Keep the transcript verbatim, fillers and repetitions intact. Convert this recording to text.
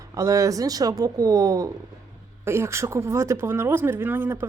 Але з іншого боку, якщо купувати повнорозмір, він мені, напевно,